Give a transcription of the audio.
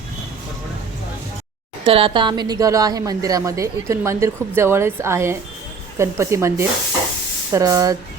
तर आता आम्ही निघालो आहे मंदिरामध्ये. इथून मंदिर खूप जवळच आहे, गणपती मंदिर. तर.